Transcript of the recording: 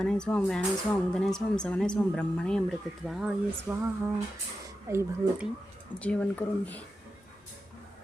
स्वाम व्यानाय स्वाम उदनाय स्वाम समानाय स्वाम ब्रह्मणे अमृतत्वाय स्वाहा. आई भगवती, जेवण करून घे.